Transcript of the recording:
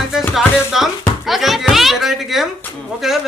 అయితే స్టార్ట్ చేద్దాం. Cricket game, variety game. Okay.